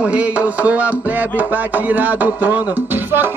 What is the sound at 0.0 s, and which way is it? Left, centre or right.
Music, centre.